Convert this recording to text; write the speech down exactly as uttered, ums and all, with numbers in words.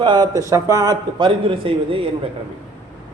ஷஃபாஅத் பரிந்துரை செய்வது என்னுடைய கடமை.